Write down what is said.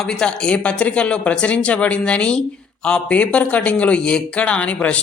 జాబితా ఏ పత్రికల్లో ప్రచురించబడిందని, ఆ పేపర్ కటింగులు ఎక్కడ అని ప్రశ్న.